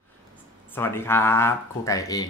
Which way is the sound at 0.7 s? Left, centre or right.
Centre.